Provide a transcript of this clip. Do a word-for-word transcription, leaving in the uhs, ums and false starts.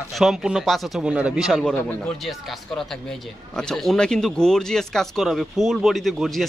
সম্পূর্ণ পাঁচ হাত ওড়নাটা, বিশাল বড় ওড়না, গর্জিয়াস কাজ করা থাকবে এই যে। আচ্ছা, ওড়না কিন্তু গর্জিয়াস কাজ করা হবে, ফুল বডিতে গর্জিয়াস।